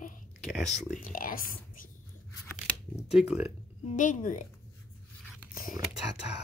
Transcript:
Gastly. Gastly. Diglett. Diglett. Rattata.